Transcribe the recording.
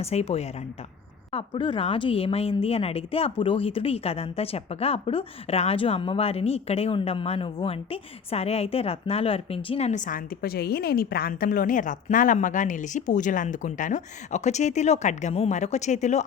అయిపోయారంట. అప్పుడు రాజు ఏమైంది అని అడిగితే ఆ పురోహితుడు ఈ కథ అంతా చెప్పగా అప్పుడు రాజు అమ్మవారిని ఇక్కడే ఉండమ్మా నువ్వు అంటే, సరే అయితే రత్నాలు అర్పించి నన్ను శాంతింపజేయి, నేను ఈ ప్రాంతంలోనే రత్నాలమ్మగా నిలిచి పూజలు అందుకుంటాను. ఒక చేతిలో ఖడ్గము, మరొక చేతిలో